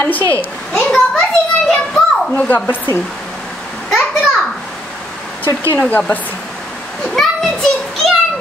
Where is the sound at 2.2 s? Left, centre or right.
Left.